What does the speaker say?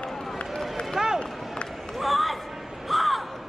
Go!